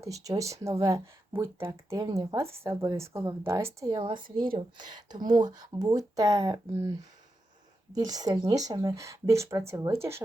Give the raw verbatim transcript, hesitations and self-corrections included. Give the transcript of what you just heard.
Щось нове. Будьте активні, у вас все обов'язково вдасться, я в вас вірю. Тому будьте більш сильнішими, більш працьовитішими.